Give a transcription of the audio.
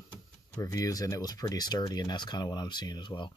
reviews, and it was pretty sturdy, and that's kind of what I'm seeing as well.